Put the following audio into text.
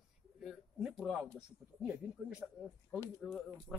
Неправда, що Петро. Ні, він, звісно, коли.